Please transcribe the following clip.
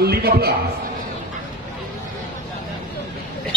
15.